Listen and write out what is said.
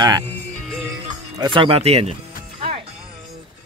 All right, let's talk about the engine. All right.